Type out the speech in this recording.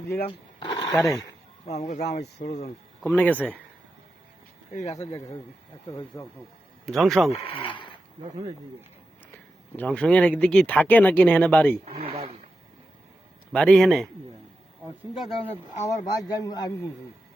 দিলাম। কারে? আমাকে জামাই 16 জন। কমনে গেছে? এই রাস্তা দেখে একটা হয়েছে জংশন। জংশন। দশমের দিকে। জংশনের একদিকে থাকে নাকি হেনে বাড়ি? হ্যাঁ, বাড়ি। বাড়ি হেনে। চিন্তা ধারণা আমার বাড়ি যাই আমি।